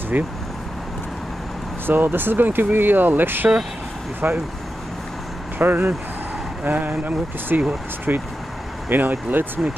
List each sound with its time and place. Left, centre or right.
0.1 s speech: right
1.9 s speech: right
5.6 s speech: right